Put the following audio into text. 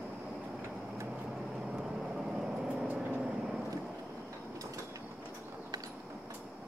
(no speech)